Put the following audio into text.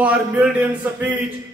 Are mild in speech.